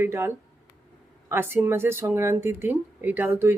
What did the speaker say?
এই ডাল আশ্বিন মাসের সংক্রান্তির দিন এই ডাল তৈরি।